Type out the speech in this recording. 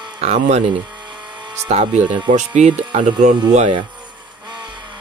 Aman ini. Stabil. Need for Speed Underground 2 ya.